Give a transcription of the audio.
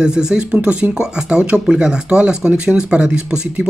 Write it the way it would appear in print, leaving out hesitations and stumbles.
Desde 6.5 hasta 8 pulgadas, todas las conexiones para dispositivos.